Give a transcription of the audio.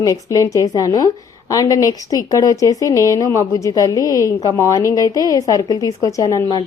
Explain చేశాను. And next ఇక్కడ వచ్చేసి నేను మా బుజ్జి తల్లి ఇంకా మార్నింగ్ అయితే సరుకులు తీసుకొచ్చాను అనమాట.